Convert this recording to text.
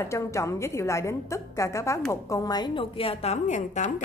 Trân trọng giới thiệu lại đến tất cả các bác một con máy Nokia 8800.